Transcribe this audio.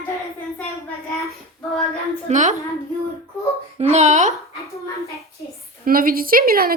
Dole ten cały bałagan, co No. na biurku, No. a tu mam tak czysto. No widzicie, Milanek?